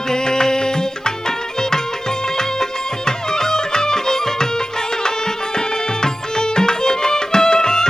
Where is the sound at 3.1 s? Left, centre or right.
Centre.